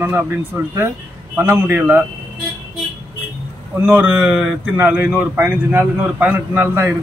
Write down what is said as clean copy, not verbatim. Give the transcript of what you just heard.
அப்படின்னு சொல்லிட்டு பண்ண முடியலை. இன்னொரு எத்தனை நாள், இன்னொரு 15 நாள், இன்னொரு 18 நாள் தான்.